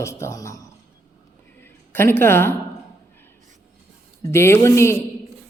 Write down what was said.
చూస్తూ ఉన్నాం. కనుక దేవుని